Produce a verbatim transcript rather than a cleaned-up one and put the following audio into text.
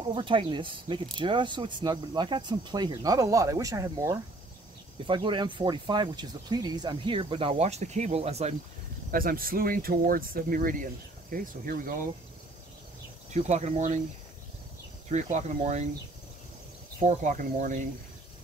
Over tighten this, make it just so it's snug, but I got some play here. Not a lot, I wish I had more. If I go to M forty-five, which is the Pleiades, I'm here, but now watch the cable as I'm as I'm slewing towards the meridian. Okay, so here we go. Two o'clock in the morning, three o'clock in the morning, four o'clock in the morning,